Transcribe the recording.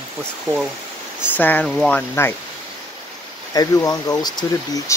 What's called San Juan Night. Everyone goes to the beach.